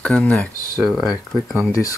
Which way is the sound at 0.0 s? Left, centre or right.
Left.